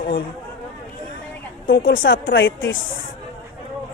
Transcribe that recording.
Tungkol sa arthritis.